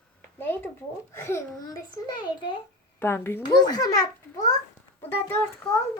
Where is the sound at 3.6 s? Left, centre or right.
Left.